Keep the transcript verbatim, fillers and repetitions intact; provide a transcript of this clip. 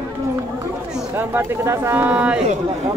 頑張ってください。